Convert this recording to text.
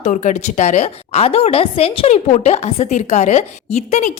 தோற்கடிச்சிட்டாரு. அதோட செஞ்சுரி போட்டு அசத்திருக்காரு. இத்தனைக்கு.